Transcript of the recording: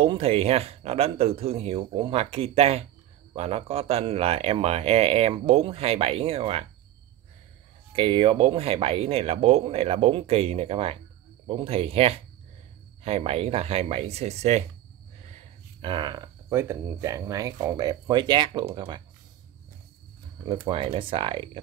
4 thì ha, nó đến từ thương hiệu của Makita và nó có tên là MEM 427 các bạn. Kỳ 427 này là 4, này là 4 kỳ này các bạn. 4 thì ha. 27 là 27cc. Với tình trạng máy còn đẹp mới chát luôn các bạn. Nước ngoài nó xài.